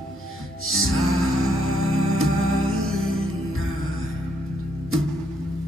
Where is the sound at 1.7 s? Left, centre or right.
Right.